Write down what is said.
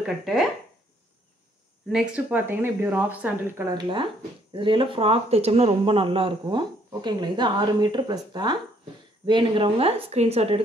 கட்டு. Next பார்த்தீங்கன்னா இப்படி ஒரு ஆஃப் சாண்டில் கலரில் இதில் எல்லாம் ஃப்ராக் தைச்சோம்னா ரொம்ப நல்லாயிருக்கும். ஓகேங்களா? இது 6 மீட்ரு ப்ளஸ் தான். வேணுங்கிறவங்க ஸ்க்ரீன்ஷாட் எடுத்து.